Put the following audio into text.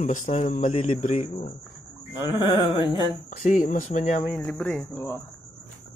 Basta malilibre ku. Ano naman yan? Kasi mas manyaman ing libre. Wow.